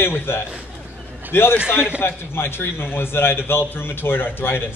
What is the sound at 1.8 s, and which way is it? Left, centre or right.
A man's voice, left.